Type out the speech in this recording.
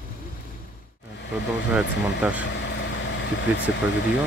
Продолжается монтаж теплицы павильон.